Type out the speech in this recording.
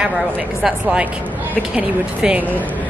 Arrow on it because that's like the Kennywood thing.